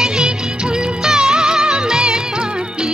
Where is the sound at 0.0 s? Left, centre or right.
Centre.